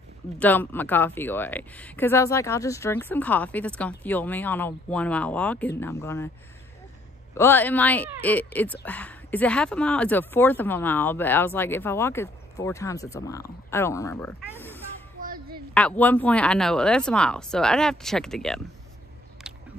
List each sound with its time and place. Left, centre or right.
0.4 s speech: centre
7.3 s speech: centre
15.1 s a sound: right
15.7 s speech: centre